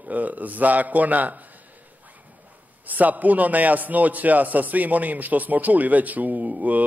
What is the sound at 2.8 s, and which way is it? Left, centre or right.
Speech, right.